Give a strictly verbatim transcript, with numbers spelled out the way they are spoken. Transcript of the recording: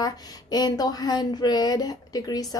In two hundred degrees.